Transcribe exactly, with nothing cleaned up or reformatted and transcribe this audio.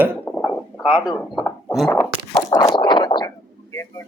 కాదు. ఆ? వచ్చాడు.